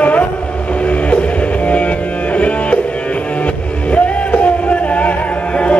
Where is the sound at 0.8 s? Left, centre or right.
Left.